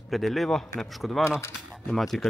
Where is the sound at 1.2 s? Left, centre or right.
Left.